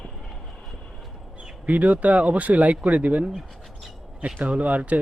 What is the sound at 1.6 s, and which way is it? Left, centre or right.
Speech, right.